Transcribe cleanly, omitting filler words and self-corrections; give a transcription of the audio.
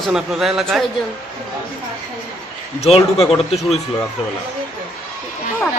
আছেন আপনারা এলাকায়? ছয়জন। জল ঢুকা কটাতে শুরু হয়েছিল রাত্রেবেলা?